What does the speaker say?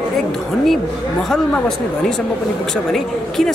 एक धनी महलमा बस्ने धनीसम्म पनि पुग्छ भने किन?